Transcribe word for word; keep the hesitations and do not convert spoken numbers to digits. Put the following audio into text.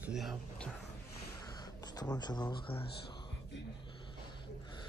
Do they have up there? Just a bunch of those guys.